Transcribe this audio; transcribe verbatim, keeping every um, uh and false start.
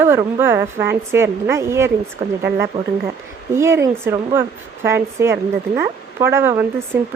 ரொம்ப ஃபேன்சியாக இருந்ததுன்னா இயரிங்ஸ் கொஞ்சம் டல்லாக போடுங்க. இயரிங்ஸ் ரொம்ப ஃபேன்சியாக இருந்ததுன்னா புடவை வந்து சிம்பிள்.